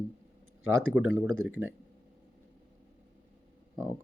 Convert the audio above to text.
రాతి గుడ్డలు కూడా దొరికినాయి.